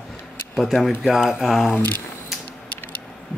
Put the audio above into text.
But then we've got